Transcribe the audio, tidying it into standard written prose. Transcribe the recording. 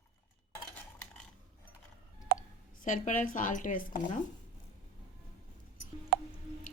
సరిపడా సాల్ట్ వేసుకుందాం.